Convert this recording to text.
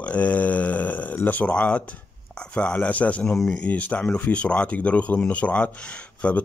لسرعات، فعلى أساس انهم يستعملوا فيه سرعات، يقدروا ياخذوا منه سرعات.